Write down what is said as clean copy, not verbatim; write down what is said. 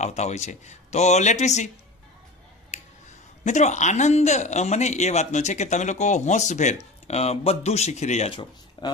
આવતા હોય છે. તો let we C. મિત્રો, આનંદ મને એ વાતનો છે કે તમે લોકો હોંશભેર બધું શીખી રહ્યા છો.